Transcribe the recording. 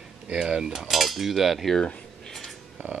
And I'll do that here.